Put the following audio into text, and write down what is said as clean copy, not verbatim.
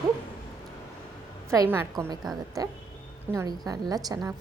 Fry ಮಾಡ್ಕೊಬೇಕಾಗತ್ತೆ. ನೋಡಿ, ಈಗ ಎಲ್ಲ ಚೆನ್ನಾಗಿ.